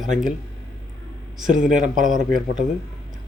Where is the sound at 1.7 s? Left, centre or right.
Right.